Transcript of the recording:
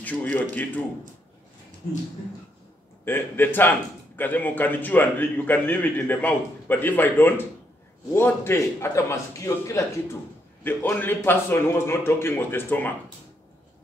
Chew hiyo kitu. The tongue kasema you can chew and you can leave it in the mouth, but if I don't, wote, hata masikio, kila kitu. The only person who was not talking was the stomach.